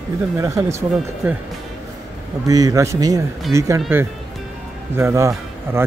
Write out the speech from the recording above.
इधर मेरा ख्याल इस वक्त पे अभी रश नहीं है, वीकेंड पे ज़्यादा रश।